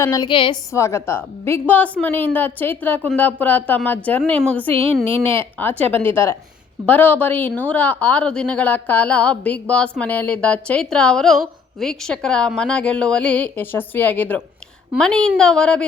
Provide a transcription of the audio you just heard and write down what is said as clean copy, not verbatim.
ಚಾನಲ್ಗೆ ಸ್ವಾಗತ. Big boss ಮನೆಯಿಂದ ಚೈತ್ರ ಕುಂದಾಪುರ ತಮ್ಮ ಜರ್ನಿ ಮುಗಿಸಿ ನಿನ್ನೆ ಆಚೆ ಬಂದಿದ್ದಾರೆ. ಬರೋಬ್ಬರಿ 106 ದಿನಗಳ ಕಾಲ ಬಿಗ್ ಬಾಸ್ ಮನೆಯಲ್ಲಿದ್ದ ಚೈತ್ರ ಅವರು ವೀಕ್ಷಕರ ಮನ ಗೆಲ್ಲುವಲ್ಲಿ ಯಶಸ್ವಿಯಾಗಿದ್ದರು. ಮನೆಯಿಂದ ಹೊರಬಿದ್ದ.